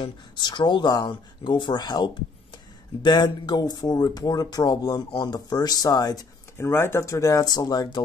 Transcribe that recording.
Scroll down, go for help, then go for report a problem on the first side, and right after that select the